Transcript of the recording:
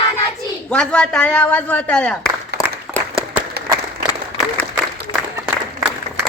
वाजवा टाळ्या, वाजवा टाळ्या.